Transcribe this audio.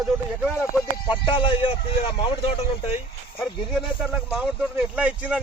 ఎకరాల కొద్ది పట్టాల మామిడి తోటలు ఉంటాయి. మరి గిరిజనేతరులకు మామిడి తోటలు ఎట్లా ఇచ్చిందని?